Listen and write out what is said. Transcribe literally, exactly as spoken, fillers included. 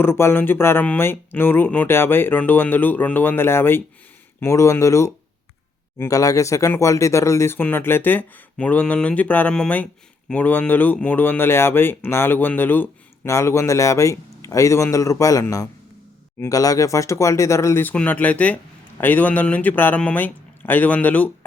రూపాయల నుంచి ప్రారంభమై నూరు, నూట యాభై, రెండు వందలు, రెండు వందల యాభై, మూడు వందలు. ఇంకా అలాగే సెకండ్ క్వాలిటీ ధరలు తీసుకున్నట్లయితే మూడు వందల నుంచి ప్రారంభమై మూడు వందలు, మూడు వందల యాభై, నాలుగు వందలు, నాలుగు వందల యాభై, ఐదు వందల రూపాయలన్న. ఇంకా అలాగే ఫస్ట్ క్వాలిటీ ధరలు తీసుకున్నట్లయితే ఐదు వందల నుంచి ప్రారంభమై ఐదు వందలు.